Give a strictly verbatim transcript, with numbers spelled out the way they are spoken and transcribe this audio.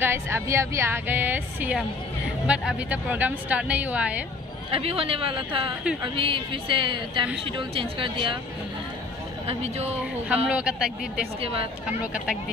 Guys अभी अभी आ गए हैं C M, but अभी तक प्रोग्राम स्टार्ट नहीं हुआ है। अभी होने वाला था, अभी फिर से time schedule change कर दिया। अभी जो होगा हम लोगों का तकदीर देखो, उसके बाद हम लोग का तकदीर।